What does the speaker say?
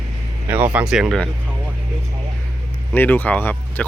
ให้เขาฟังเสียงด้วย ดูเขาอ่ะดูเขาอ่ะ นี่ดูเขาครับจะ